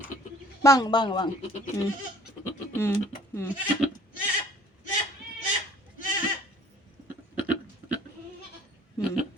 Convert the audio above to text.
வாங்க வாங்க வாங்க. ம் ம் ம். ம்.